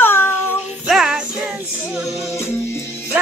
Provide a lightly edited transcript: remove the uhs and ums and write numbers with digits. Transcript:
Fast and slow.